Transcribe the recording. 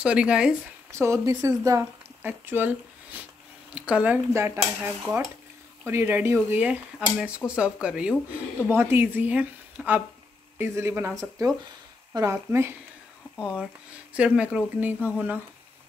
Sorry guys, so this is the actual colour that I have got और ये ready हो गई है। अब मैं इसको सर्व कर रही हूँ। तो बहुत ही ईजी है, आप इजीली बना सकते हो रात में, और सिर्फ मैक्रोनी का होना।